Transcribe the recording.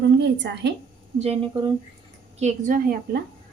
घ्यायचा आहे, जेणेकरून केक जो आहे आपला.